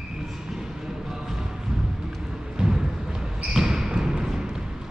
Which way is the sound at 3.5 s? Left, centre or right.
Centre.